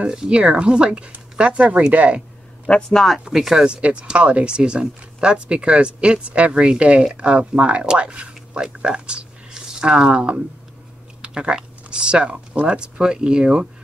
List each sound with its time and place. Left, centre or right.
0.0 s speech: centre
2.6 s a man's voice: centre
3.3 s speech: centre